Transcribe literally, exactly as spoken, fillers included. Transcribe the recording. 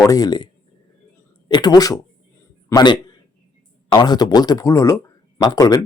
পরে এলে, একটু বসো। মানে আমার হয়তো বলতে ভুল হলো, মাফ করবেন।